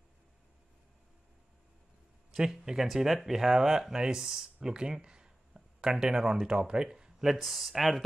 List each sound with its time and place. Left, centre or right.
2.3 s speech: centre
7.2 s speech: centre